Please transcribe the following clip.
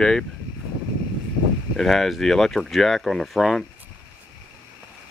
Shape. It has the electric jack on the front.